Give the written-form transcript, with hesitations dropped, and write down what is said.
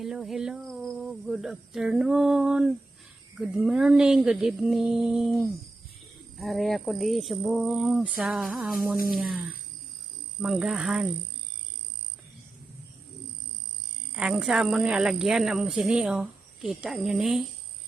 Hello, hello. Good afternoon. Good morning, good evening. Ari ako di subong sa amon nga manggahan. Ang sa amon nga alagyan, amo sini, oh. Kita nyo ni.